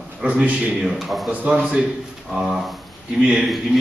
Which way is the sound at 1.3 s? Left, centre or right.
Right.